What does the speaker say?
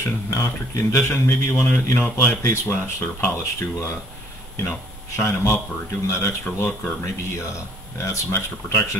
Now after condition, maybe you want to, you know, apply a paste wax or polish to, you know, shine them up or give them that extra look, or maybe add some extra protection.